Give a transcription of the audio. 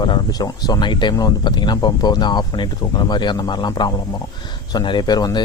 வர ஆரம்பிச்சிடும். So night டைமில் வந்து பார்த்திங்கன்னா பம்பை வந்து ஆஃப் பண்ணிவிட்டு தூங்குற மாதிரி அந்த மாதிரிலாம் ப்ராப்ளம் வரும். ஸோ நிறைய பேர் வந்து